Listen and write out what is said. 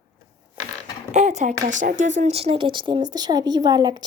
Evet arkadaşlar, gözün içine geçtiğimizde şöyle bir yuvarlak.